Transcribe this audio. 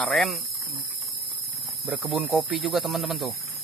Kemarin berkebun kopi juga teman-teman tuh.